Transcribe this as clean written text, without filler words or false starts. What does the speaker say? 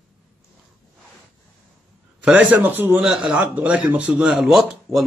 فليس المقصود هنا العقد، ولكن المقصود هنا الوطء.